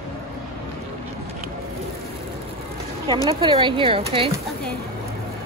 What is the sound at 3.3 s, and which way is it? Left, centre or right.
Speech, centre.